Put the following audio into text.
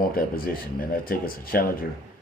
Want that position, man. That take us a challenger.